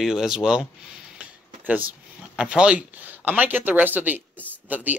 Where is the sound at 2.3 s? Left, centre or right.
Centre.